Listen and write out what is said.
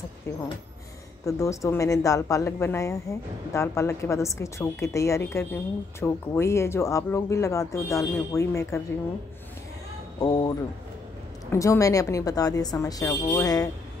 सकते हो। तो दोस्तों मैंने दाल पालक बनाया है। दाल पालक के बाद उसके छोंक की तैयारी कर रही हूँ। छोंक वही है जो आप लोग भी लगाते हो दाल में, वही मैं कर रही हूँ। और जो मैंने अपनी बता दी समस्या वो है।